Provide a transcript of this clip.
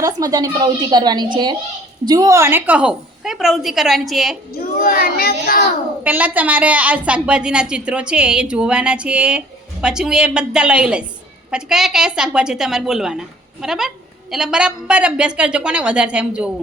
સરસ મજાની પ્રવૃત્તિ કરવાની છે. જુઓ અને કહો. કઈ પ્રવૃત્તિ કરવાની છે? જુઓ અને કહો. પહેલાં તમારે આ શાકભાજીના ચિત્રો છે એ જોવાના છે. પછી હું એ બધા લઈ લઈશ. પછી કયા કયા શાકભાજી તમારે બોલવાના, બરાબર? એટલે બરાબર અભ્યાસ કરજો, કોને વધારે થાય એમ જોવું.